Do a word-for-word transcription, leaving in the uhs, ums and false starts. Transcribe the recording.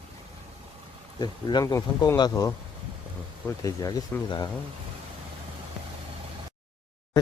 네, 율량동 상권 가서 콜 대기하겠습니다.